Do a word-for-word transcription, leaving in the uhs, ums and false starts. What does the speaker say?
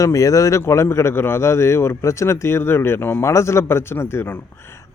நம்ம எதில் குழம்பி கிடக்கிறோம். அதாவது ஒரு பிரச்சனை தீருதோ இல்லையோ, நம்ம மனசில் பிரச்சனை தீரணும்.